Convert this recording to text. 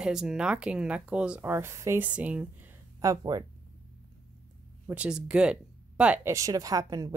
His knocking knuckles are facing upward, which is good, but it should have happened.